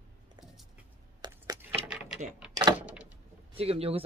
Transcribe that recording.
네. 지금 여기서.